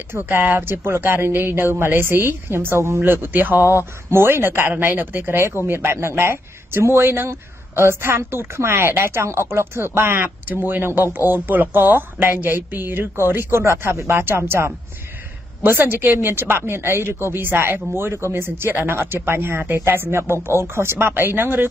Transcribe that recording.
ធ្វើការជាពលការិនីនៅម៉ាឡេស៊ីខ្ញុំសូមលើកឧទាហរណ៍មួយនៅករណីនៅប្រទេសកូរ៉េក៏មានបែបហ្នឹងដែរជាមួយនឹងស្ថានទូតខ្មែរដែលចង់អុកឡុកធ្វើបាបជាមួយនឹងបងប្អូនពលករដែលនិយាយពីឬក៏រិះគន់រដ្ឋាភិបាលចំចំបើសិនជាគេមានច្បាប់មានអីឬក៏វីសា F6 ឬក៏មានសញ្ជាតិអាហ្នឹងអត់ជាបញ្ហាទេតែសម្រាប់បងប្អូនខុសច្បាប់អីហ្នឹងឬ។